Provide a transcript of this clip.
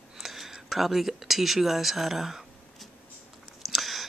Probably teach you guys how to.